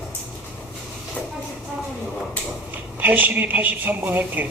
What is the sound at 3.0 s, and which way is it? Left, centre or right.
A man's voice, right.